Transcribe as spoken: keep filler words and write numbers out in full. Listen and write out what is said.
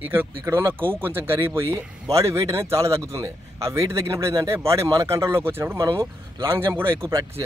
ఇక్కడ ఇక్కడ ఉన్న కొవ్వు కొంచెం కరిగిపోయి బాడీ వెయిట్ అనేది చాలా తగ్గుతుంది. ఆ వెయిట్ తగ్గినప్పుడు ఏంటంటే బాడీ మన కంట్రోల్లోకి వచ్చినప్పుడు మనము లాంగ్ జంప్ కూడా ఎక్కువ ప్రాక్టీస్.